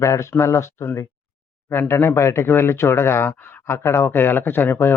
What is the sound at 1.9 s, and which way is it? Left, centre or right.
Speech, left.